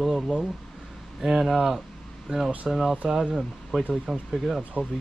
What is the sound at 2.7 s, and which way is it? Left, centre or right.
Speech, centre.